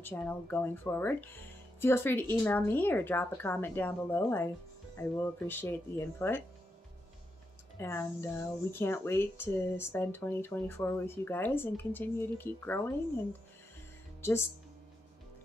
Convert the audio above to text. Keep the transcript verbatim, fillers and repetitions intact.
Channel going forward. Feel free to email me or drop a comment down below. I, I will appreciate the input. And uh, we can't wait to spend twenty twenty-four with you guys and continue to keep growing and just